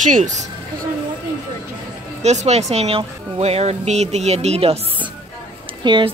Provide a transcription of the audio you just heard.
Shoes. Because I'm looking for a jacket. This way, Samuel. Where'd be the Adidas? Here's